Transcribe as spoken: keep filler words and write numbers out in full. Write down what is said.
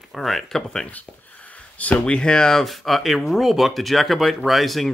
All right, a couple things. So we have uh, a rule book, the Jacobite Rising.